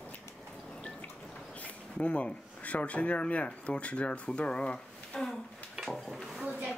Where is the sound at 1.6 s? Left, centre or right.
Left.